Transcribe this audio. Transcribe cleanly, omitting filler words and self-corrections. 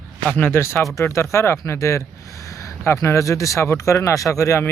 আপনাদের সাপোর্টের দরকার। আপনারা যদি সাপোর্ট করেন, আশা করি আমি।